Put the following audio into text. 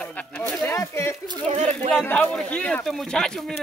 O sea que este Ya andaba urgido este muchacho, mire.